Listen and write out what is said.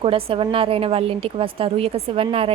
కూడా శివనారాయణ వాళ్ళ ఇంటికి వస్తారు. ఇక శివనారాయణ.